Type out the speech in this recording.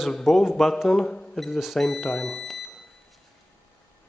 Both buttons at the same time.